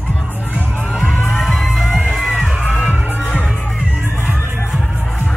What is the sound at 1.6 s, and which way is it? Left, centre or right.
Music, centre.